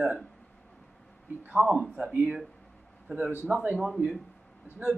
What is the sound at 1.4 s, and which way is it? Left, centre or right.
Speech, right.